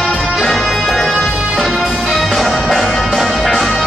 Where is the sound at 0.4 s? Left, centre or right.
Centre.